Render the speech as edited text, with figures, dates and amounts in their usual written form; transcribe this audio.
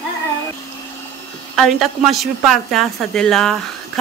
Am venit acum și pe partea asta de la